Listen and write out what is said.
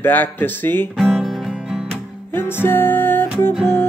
Back to C. Inseparable.